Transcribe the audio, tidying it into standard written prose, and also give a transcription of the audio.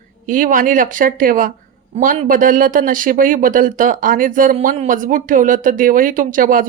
ही वाणी लक्षात ठेवा. मन बदललं तर नशीबही बदलतं आणि जर मन मजबूत ठेवलं तर देवही तुमच्या बाजूने.